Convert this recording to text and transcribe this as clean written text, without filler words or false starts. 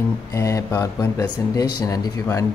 In a PowerPoint presentation, and if you want